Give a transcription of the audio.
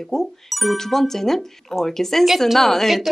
되고, 그리고 두 번째는 이렇게 센스나